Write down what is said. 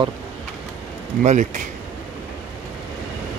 ملك.